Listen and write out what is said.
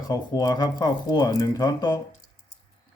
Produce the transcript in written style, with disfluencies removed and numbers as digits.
ข้าวคั่วครับ ข้าวคั่ว 1 ช้อนโต๊ะ